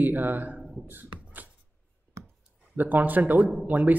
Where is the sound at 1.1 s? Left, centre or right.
Right.